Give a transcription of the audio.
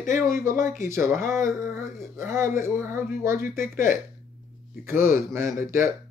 They don't even like each other. Why'd you think that? Because, man, the depth.